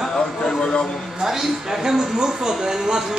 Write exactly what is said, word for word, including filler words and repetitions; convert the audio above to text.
Oké, we gaan. Ja, jij moet hem ook vatten en dan laten we